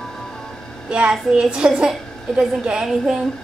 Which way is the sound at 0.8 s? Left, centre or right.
Centre.